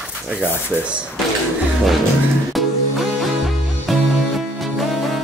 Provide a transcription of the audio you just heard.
I got this. Hold on.